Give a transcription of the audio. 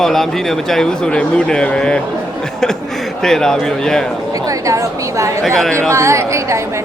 လာမထီနဲ့မကြိုက်ဘူးဆိုတဲ့ mood နဲ့ပဲထည့်ထားပြီးတော့ရိုက်ရတာပေါ့။ အဲ့ character တော့ပြီးပါတယ် အဲ့ character တော့ပြီးပါတယ်။ အဲ့တိုင်းပဲ။